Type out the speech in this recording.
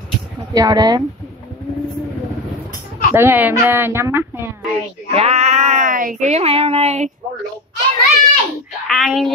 Giờ đếm. Đứng em nha, nhắm mắt nha. Rồi, kiếm em đây. Ăn.